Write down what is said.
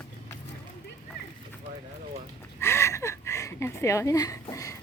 แอบเสียวเนี่ย